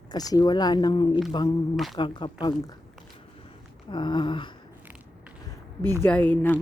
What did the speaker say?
Kasi wala nang ibang makakapag bigay ng